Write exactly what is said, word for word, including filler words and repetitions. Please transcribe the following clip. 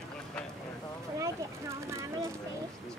When I get home, I'm gonna say.